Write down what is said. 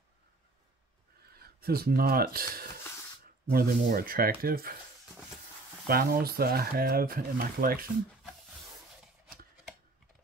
This is not one of the more attractive vinyls that I have in my collection.